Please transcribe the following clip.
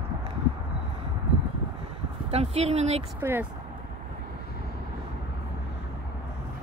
Там фирменный экспресс.